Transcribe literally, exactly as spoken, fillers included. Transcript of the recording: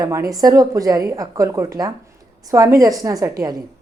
प्रमाणे सर्व पुजारी अक्कलकोटला स्वामी दर्शनासाठी आले.